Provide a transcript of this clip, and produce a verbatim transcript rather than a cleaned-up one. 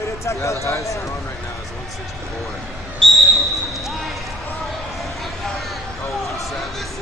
Yeah, the highest they're on right now is one sixty-four. Oh, one seventy.